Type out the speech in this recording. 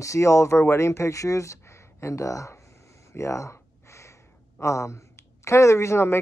See all of our wedding pictures, and yeah. Kind of the reason I'm making